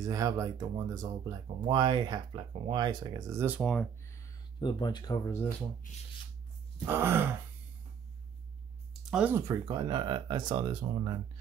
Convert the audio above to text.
They have like the one that's all black and white, half black and white. So I guess it's this one. There's a bunch of covers of this one. Oh, this one's pretty cool. I saw this one.